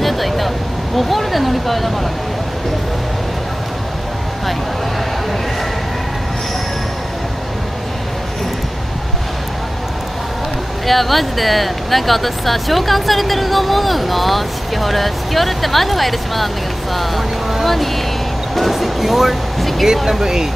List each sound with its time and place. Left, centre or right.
0.0 s a sound: centre
10.9 s speech: centre
18.5 s music: centre
20.1 s speech: centre